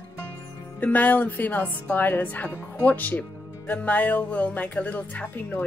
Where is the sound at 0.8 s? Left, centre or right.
Left.